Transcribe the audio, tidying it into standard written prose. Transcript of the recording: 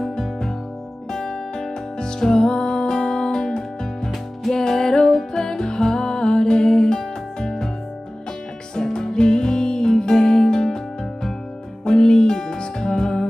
Strong, yet open-hearted, accept leaving when leavers come.